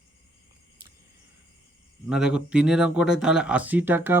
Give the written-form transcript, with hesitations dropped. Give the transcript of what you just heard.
না দেখো তিনের অঙ্কটায় তাহলে 80 টাকা।